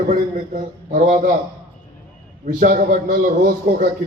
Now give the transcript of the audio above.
ఏర్పడిన తర్వాత విశాఖపట్నంలో రోజుకు ఒక.